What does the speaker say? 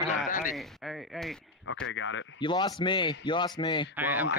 Alright. Okay, got it. You lost me. You lost me. Well, I'm